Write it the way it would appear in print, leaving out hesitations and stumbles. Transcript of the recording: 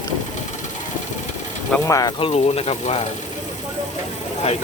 น้องหมาเขารู้นะครับว่า ใคร